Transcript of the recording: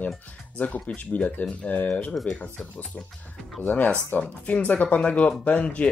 Zakupić bilety, żeby wyjechać sobie po prostu poza miasto. Film Zakopanego będzie